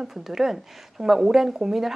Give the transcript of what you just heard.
분들은 정말 오랜 고민을